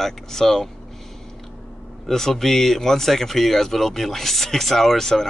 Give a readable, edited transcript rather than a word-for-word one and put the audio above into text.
So this will be 1 second for you guys, but it'll be like 6 hours, 7